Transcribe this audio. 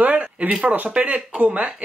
E vi farò sapere com'è.